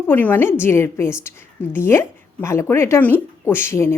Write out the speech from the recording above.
পরিমাণে জিরের পেস্ট দিয়ে ভালো করে এটা আমি কষিয়ে নেব।